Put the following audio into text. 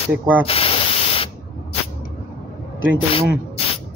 34, 31.